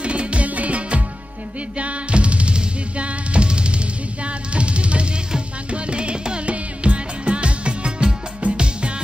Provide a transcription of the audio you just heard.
جلي. سنڌ جا، سنڌ جا، سنڌ جا دشمن اسان ڳولي ڳولي مارينداسين. سنڌ جا.